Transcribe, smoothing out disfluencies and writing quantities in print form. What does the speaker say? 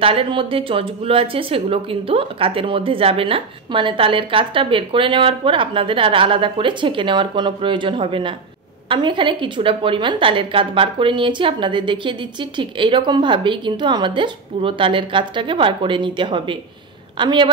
তালের মধ্যে চোঁচগুলো আছে সেগুলো কিন্তু কাতের মধ্যে যাবে না, মানে তালের কাতটা বের করে নেওয়ার পর আপনাদের আর আলাদা করে ছেঁকে নেওয়ার কোনো প্রয়োজন হবে না। আমি এখানে কিছুটা পরিমাণ তালের কাত বার করে নিয়েছি, আপনাদের দেখিয়ে দিচ্ছি। ঠিক এইরকমভাবেই কিন্তু আমাদের পুরো তালের কাতটাকে বার করে নিতে হবে। আমি এবার